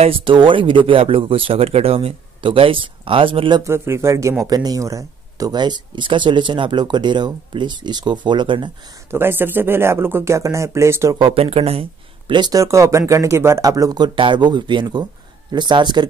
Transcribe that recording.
Guys तो और एक वीडियो पे आप लोगों को स्वागत करता हूँ मैं। तो गाइस आज मतलब free fire game open नहीं हो रहा है, तो गाइस इसका सोल्यूशन आप लोग को दे रहा हूँ, प्लीज़ इसको फॉलो करना। तो गाइस सबसे पहले आप लोग को क्या करना है, प्ले स्टोर को ओपन करना है। प्ले स्टोर को ओपन करने के बाद आप लोगों को टर्बो VPN को सर्च करके।